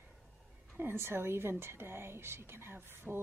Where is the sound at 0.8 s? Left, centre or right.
Right.